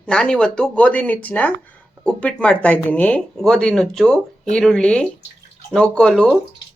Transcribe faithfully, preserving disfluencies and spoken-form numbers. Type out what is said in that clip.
ನಾನಿವತ್ತು ಗೋಧಿ ನುಚ್ಚಿನ ಉಪ್ಪಿಟ್ಟು ಮಾಡ್ತಾಯಿದ್ದೀನಿ. ಗೋಧಿ ನುಚ್ಚು, ಈರುಳ್ಳಿ, ನೌಕೋಲು.